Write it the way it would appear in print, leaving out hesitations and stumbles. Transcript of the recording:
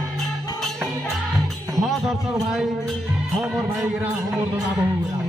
ହଁ ଦର୍ଶକ ଭାଇ, ହଁ ମୋର୍ ଭାଇ ଗିରା, ହଁ ମୋର୍ ଦଦା ବହୁ ଗିରା।